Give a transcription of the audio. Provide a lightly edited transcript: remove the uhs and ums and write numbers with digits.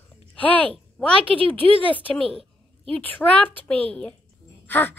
Hey, why could you do this to me? You trapped me. Ha.